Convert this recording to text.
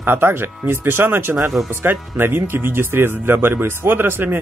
А также не спеша начинает выпускать новинки в виде средств для борьбы с водорослями.